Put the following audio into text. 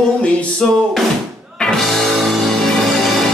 Me so.